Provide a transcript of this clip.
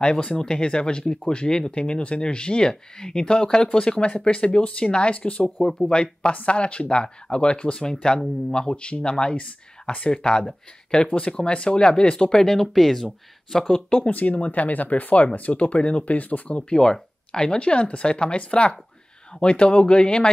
Aí você não tem reserva de glicogênio, tem menos energia. Então eu quero que você comece a perceber os sinais que o seu corpo vai passar a te dar, agora que você vai entrar numa rotina mais acertada. Quero que você comece a olhar, beleza, estou perdendo peso, só que eu estou conseguindo manter a mesma performance? Se eu estou perdendo peso, estou ficando pior. Aí não adianta, você vai estar mais fraco. Ou então eu ganhei mais